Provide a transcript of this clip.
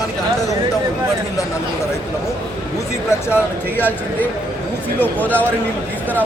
అండగా ఉంటాము. ఉమ్మడి జిల్లా నల్గొండ రైతులము మూసీ ప్రక్షాళన చేయాల్సిందే. మూసీలో గోదావరి నీళ్లు తీసుకురావాలి.